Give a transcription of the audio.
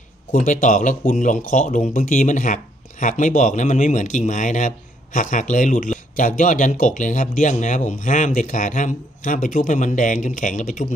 คุณไปตอกแล้วคุณลองเคาะลงบางทีมันหักไม่บอกนะมันไม่เหมือนกิ่งไม้นะครับหักเลยหลุดจากยอดยันกกเลยครับเดี้ยงนะครับผมห้ามเด็ดขาดห้ามไปชุบให้มันแดงจนแข็งแล้วไปชุบ